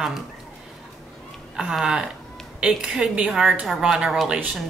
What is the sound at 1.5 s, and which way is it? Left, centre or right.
Speech, centre.